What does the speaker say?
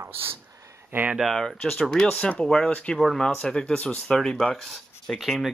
Mouse. And just a real simple wireless keyboard and mouse. I think this was 30 bucks. They came